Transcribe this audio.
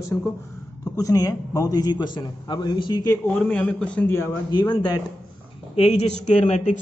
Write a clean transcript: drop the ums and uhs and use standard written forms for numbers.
Question को, तो कुछ नहीं है, बहुत इजी क्वेश्चन है। अब इसी के और में हमें क्वेश्चन दिया हुआ, given that A is a square matrix।